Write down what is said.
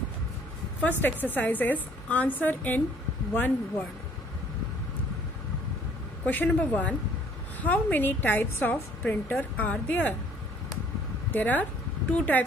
First exercise is answer in one word. Question number 1. How many types of printer are there? There are two types.